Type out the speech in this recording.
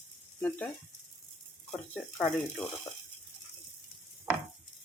എന്നിട്ട് കുറച്ച് കടുക് ഇട്ട് കൊടുക്കുക.